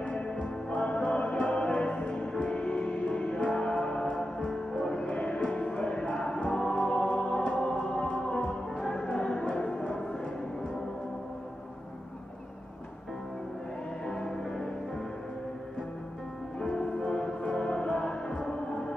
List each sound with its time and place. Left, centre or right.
0.0 s music: centre
14.0 s music: centre
16.5 s music: centre